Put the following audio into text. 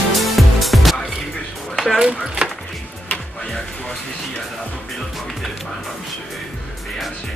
Sorry. Og jeg kunne også lige sige, at der er nogle billeder fra mit barndomsværelse.